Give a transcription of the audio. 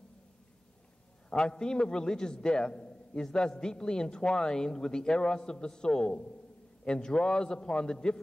Our theme of religious death is thus deeply entwined with the eros of the soul and draws upon the different